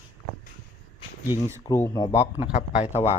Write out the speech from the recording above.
ยิงสกรูหัวบล็อกนะครับปลายสว่าน